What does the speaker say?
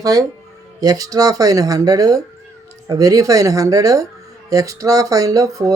5, extra fine 100, very fine 100, extra ఫైన్లో 4.